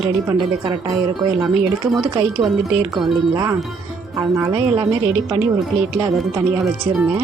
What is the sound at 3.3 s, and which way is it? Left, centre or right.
A woman's voice, centre.